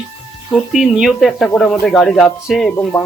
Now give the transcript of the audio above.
প্রতিনিয়ত একটা করে আমাদের গাড়ি যাচ্ছে এবং।